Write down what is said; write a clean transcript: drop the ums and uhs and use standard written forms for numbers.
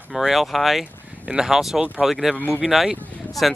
Morale high in the household. Probably gonna have a movie night.